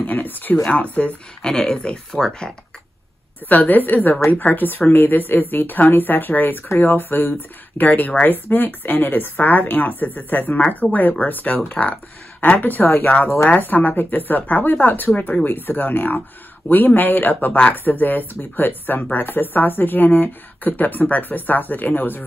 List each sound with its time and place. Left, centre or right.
0.0 s speech: left
1.0 s speech: left
3.4 s speech: left